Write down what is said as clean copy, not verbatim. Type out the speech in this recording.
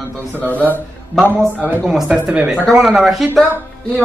Entonces, la verdad, vamos a ver cómo está este bebé. Sacamos la navajita y